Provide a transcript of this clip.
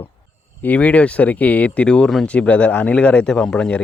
ఈ వీడియో వచ్చేసరికి తిరువూరు నుంచి బ్రదర్ అనిల్ గారు అయితే పంపడం జరిగింది.